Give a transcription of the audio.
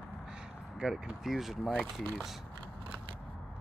Got it confused with my keys.